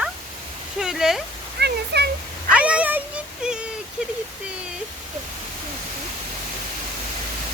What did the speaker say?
Şöyle. Anne sen. Ay ay ay gitti. Kedi gitti.